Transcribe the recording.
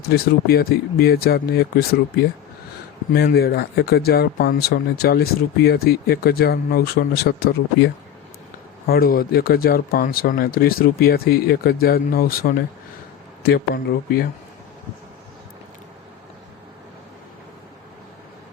30 રૂપિયાથી 2021 રૂપિયા. મેંદરડા 1540 રૂપિયાથી 1917 રૂપિયા. હળવદ 1530 રૂપિયાથી 1953 રૂપિયા.